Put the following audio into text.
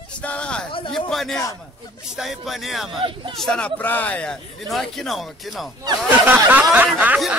Está lá, em Ipanema. Está em Ipanema. Está na praia. E não é aqui não, aqui não. Aqui.